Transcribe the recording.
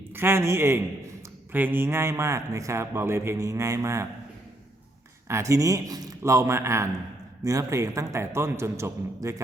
แค่นี้เอง เพลงนี้ง่ายมากนะครับ บอกเลยเพลงนี้ง่ายมาก ทีนี้เรามาอ่านเนื้อเพลงตั้งแต่ต้นจนจบด้วยกัน